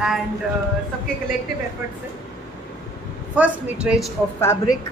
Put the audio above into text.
And सबके collective effort से first meterage of fabric.